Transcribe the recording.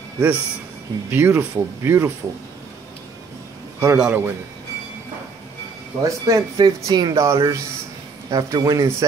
This beautiful, beautiful $100 winner. So I spent $15 after winning